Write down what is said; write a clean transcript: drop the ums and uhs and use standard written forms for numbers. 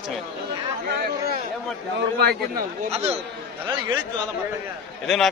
ಇದು.